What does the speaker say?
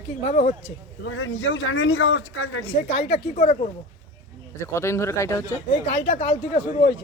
কীভাবে হচ্ছে? এবং সে নিজেও জানেনি কাজটা কি। সেই কাজটা কি করে করব? আচ্ছা, কতদিন ধরে কাজটা হচ্ছে? এই কাজটা কাল থেকে শুরু হয়েছে।